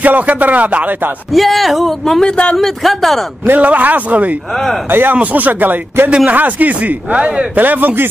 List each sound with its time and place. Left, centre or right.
0.0 s speech: right
1.3 s speech: centre
2.2 s speech: left
2.5 s speech: centre
3.5 s speech: right
4.5 s speech: centre
4.8 s speech: right
5.1 s speech: right
6.0 s speech: right
7.5 s speech: right